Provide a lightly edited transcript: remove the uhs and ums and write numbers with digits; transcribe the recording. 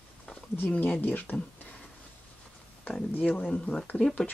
зимней одежды. Так, делаем закрепочку.